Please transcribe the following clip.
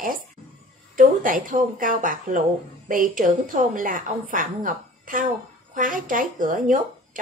S, trú tại thôn Cao Bạc Lụ, bị trưởng thôn là ông Phạm Ngọc Thao khóa trái cửa nhốt.